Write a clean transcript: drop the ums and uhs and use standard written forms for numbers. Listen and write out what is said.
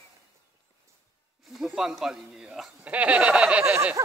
To pan pali, nie ja.